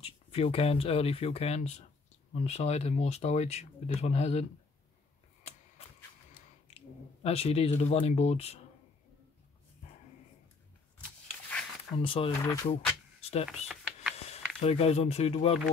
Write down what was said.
Fuel cans, early fuel cans on the side and more storage, but this one hasn't. Actually, these are the running boards on the side of the vehicle, steps. So it goes on to the World War.